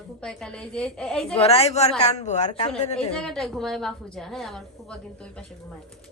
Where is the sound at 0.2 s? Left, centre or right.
Centre.